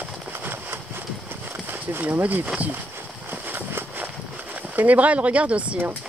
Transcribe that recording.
C'est bien, m'a dit petit. Ténébra, elle regarde aussi. Hein.